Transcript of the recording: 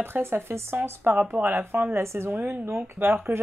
Après, ça fait sens par rapport à la fin de la saison 1, donc alors que